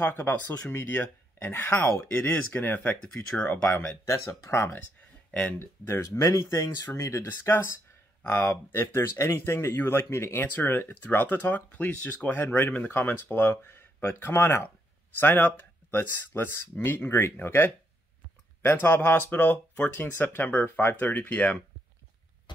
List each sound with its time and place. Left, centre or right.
0.0 s speech: left
4.1 s speech: left
5.3 s speech: centre
6.1 s speech: left
8.2 s speech: left